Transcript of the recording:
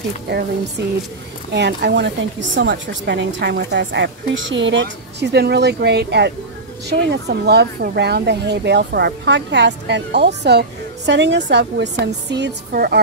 Heirloom Seed, and I want to thank you so much for spending time with us. I appreciate it. She's been really great at showing us some love for Round the Haybale for our podcast, and also setting us up with some seeds for